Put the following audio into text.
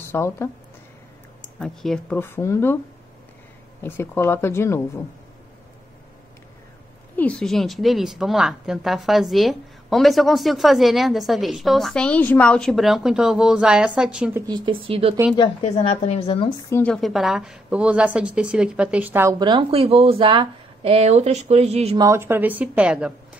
Solta. Aqui é profundo. Aí você coloca de novo. Isso, gente, que delícia. Vamos lá, tentar fazer. Vamos ver se eu consigo fazer, né, dessa vez. Estou sem esmalte branco, então eu vou usar essa tinta aqui de tecido. Eu tenho de artesanato também, mas eu não sei onde ela foi parar. Eu vou usar essa de tecido aqui pra testar o branco e vou usar outras cores de esmalte pra ver se pega.